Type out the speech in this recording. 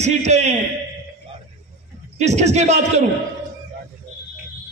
सीटें। किस किस की बात करूं?